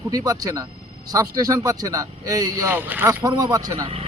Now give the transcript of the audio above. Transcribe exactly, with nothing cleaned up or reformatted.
খুঁটি পাচ্ছে না, সাবস্টেশন পাচ্ছে না, এই ট্রান্সফর্মার পাচ্ছে না।